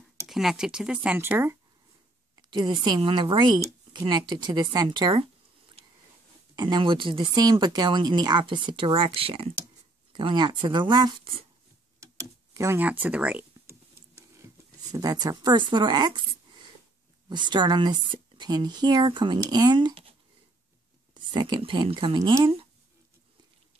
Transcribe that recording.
Connect it to the center. Do the same on the right, connect it to the center. And then we'll do the same, but going in the opposite direction. Going out to the left, going out to the right. So that's our first little X. We'll start on this pin here, coming in. Second pin coming in.